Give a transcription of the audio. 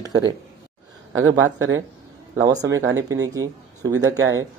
करें। अगर बात करें लवासा में खाने पीने की सुविधा क्या है।